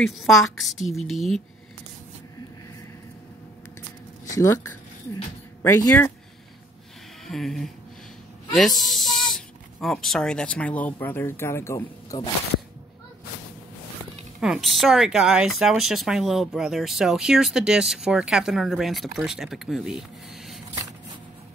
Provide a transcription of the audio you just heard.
Fox DVD. See, look. Right here. This. Oh, sorry, that's my little brother. Gotta go back. Oh, sorry, guys. That was just my little brother. So here's the disc for Captain Underpants, the first epic movie.